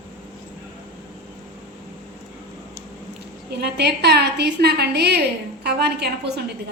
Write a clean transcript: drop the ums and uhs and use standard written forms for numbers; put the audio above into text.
ఇలా తీసినాకండి కవానికి ఎనపూసి ఉండిద్ది.